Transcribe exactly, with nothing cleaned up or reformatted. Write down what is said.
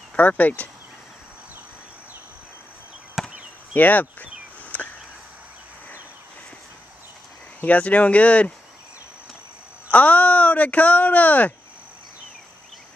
Perfect. Yep. You guys are doing good. Oh, Dakota!